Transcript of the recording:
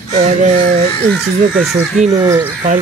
और इन चीज़ों का शौकीन हो।